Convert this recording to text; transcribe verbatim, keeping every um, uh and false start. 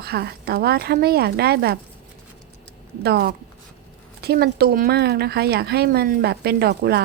ค่ะ แต่ว่าถ้าไม่อยากได้แบบ ดอก ที่มันตูมมากนะคะ อยากให้มันแบบเป็นดอกกุหลาบ